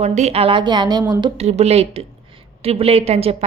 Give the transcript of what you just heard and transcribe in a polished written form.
అలాగే అనే ముందు 888 888 అని చెప్పి.